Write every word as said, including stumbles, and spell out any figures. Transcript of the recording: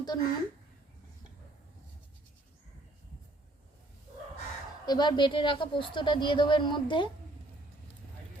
মতো নুন। এবার বেটে রাখা পোস্তটা দিয়ে দেবো এর মধ্যে।